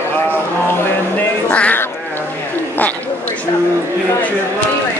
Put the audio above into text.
Our home in nature, true patriot love.